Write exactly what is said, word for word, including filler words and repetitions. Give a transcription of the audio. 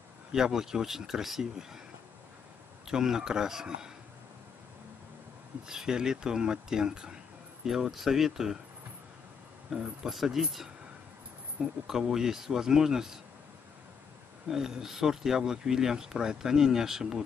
Яблоки очень красивые, темно-красные, с фиолетовым оттенком. Я вот советую посадить, у кого есть возможность, сорт яблок Вильямс Прайд. Они не ошибутся.